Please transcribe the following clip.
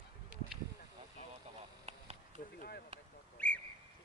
Juotavaa.